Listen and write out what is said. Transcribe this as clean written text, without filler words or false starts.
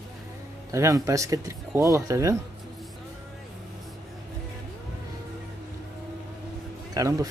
Tá vendo? Parece que é tricolor, tá vendo? Caramba,